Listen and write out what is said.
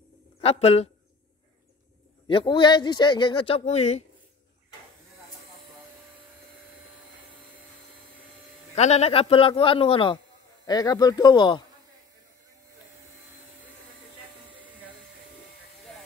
Kabel. Ya kuwi ae dhisik nggih ngecop kuwi. Kan enek kabel aku anu ngono. Kabel dawa.